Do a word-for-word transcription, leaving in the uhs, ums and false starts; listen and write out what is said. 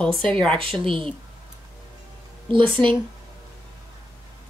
Impulsive. You're actually listening.